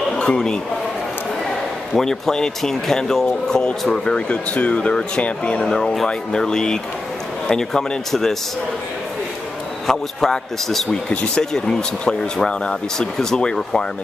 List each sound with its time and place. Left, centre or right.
0.1 s chatter: centre
2.0 s speech: centre
4.3 s speech: left
5.7 s speech: centre
9.8 s speech: centre